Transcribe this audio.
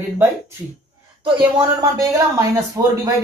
By 3। তো M ওয়ানের মান পেয়ে গেলাম -4 ডিভাইডেড।